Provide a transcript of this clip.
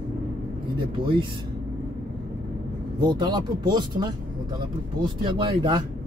E depois voltar lá pro posto, né? Voltar lá pro posto e aguardar.